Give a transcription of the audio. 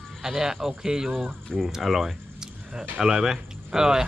อันเนี้ยโอเคอยู่ อร่อย อร่อยไหม อร่อย